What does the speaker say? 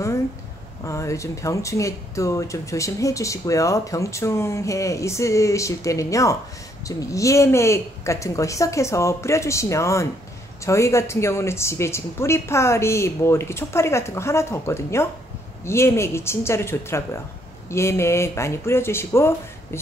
요즘 병충해도 좀 조심해 주시고요. 병충해 있으실 때는요, 좀 EM액 같은 거 희석해서 뿌려주시면, 저희 같은 경우는 집에 지금 뿌리파리 뭐 이렇게 초파리 같은 거 하나 더 없거든요. EM액이 진짜로 좋더라고요. EM액 많이 뿌려주시고.